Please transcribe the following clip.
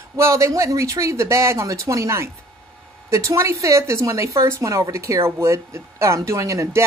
Well, they went and retrieved the bag on the 29th. The 25th is when they first went over to Carolwood doing an